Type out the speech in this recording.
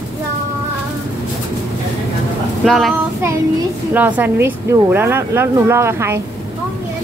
รอ รออะไร แซนด์วิช รอแซนด์วิชอยู่แล้วหนูรอกับใคร ก็มี